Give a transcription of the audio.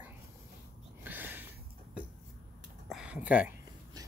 Okay.